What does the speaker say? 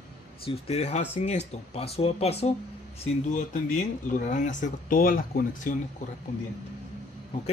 Si ustedes hacen esto paso a paso, sin duda también lograrán hacer todas las conexiones correspondientes. ¿Ok?